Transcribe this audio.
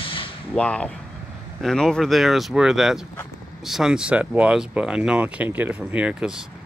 Wow. And over there is where that sunset was, but I know I can't get it from here because